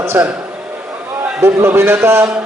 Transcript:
আছেন বিপ্লবী নেতা।